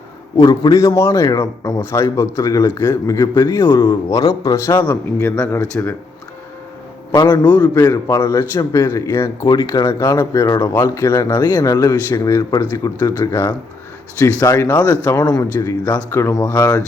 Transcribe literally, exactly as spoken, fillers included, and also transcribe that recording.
ஒரு புனிதமான இடம். நம்ம சாய் பக்தர்களுக்கு மிகப்பெரிய ஒரு வரப்பிரசாதம் இங்கே தான் கிடச்சிது. பல நூறு பேர், பல லட்சம் பேர், ஏன் கோடிக்கணக்கான பேரோட வாழ்க்கையில் நிறைய நல்ல விஷயங்களை ஏற்படுத்தி கொடுத்துட்ருக்கா ஸ்ரீ சாய்நாத ஸ்தவனமஞ்சரி தாஸ்கனு மகாராஜ்.